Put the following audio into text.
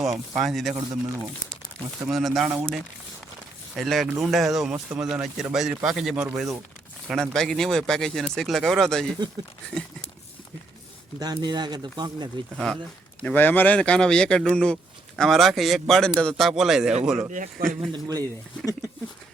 આમ પાંચથી દેખાડું તમને, જુઓ, મસ્ત મજાના દાણા ઉડે. એટલે કંઈક ડુંડા છે તો મસ્ત મજાના. અત્યારે બાજરી પાકી જાય મારું ભાઈ. તો ઘણા પાકી નહીં હોય, પાકી છે અને શેકલા કવરાતા છે. ધાન નહીં રાખે તો પંખ ને. હા, ને ભાઈ અમારે ને કાના ભાઈ એક જ ડુંડું આમાં રાખે, એક પાડે ને તો તાપ ઓલાઈ જાય, બોલો. એક પાડી બંધન મળી જાય.